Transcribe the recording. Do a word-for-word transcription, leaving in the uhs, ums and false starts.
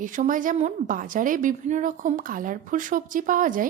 এই সময় যেমন বাজারে বিভিন্ন রকম কালারফুল সবজি পাওয়া যায়।